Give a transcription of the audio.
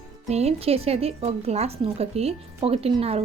నేను చేసేది ఒక గ్లాస్ నూకకి 1.5.